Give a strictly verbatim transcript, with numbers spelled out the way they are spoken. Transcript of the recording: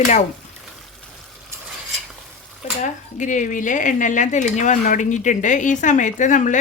ലാവും. അപ്പോൾ ഇതാ ഗ്രേവിയിൽ എണ്ണെല്ലാം തെളിഞ്ഞ് വന്നു തുടങ്ങിയിട്ടുണ്ട്. ഈ സമയത്ത് നമ്മൾ